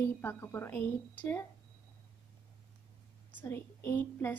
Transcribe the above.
பார்க்க போகிறோம். 8 +